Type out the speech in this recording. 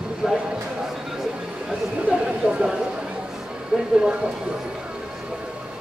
Also wundert mich auch gar nicht, wenn sowas passiert.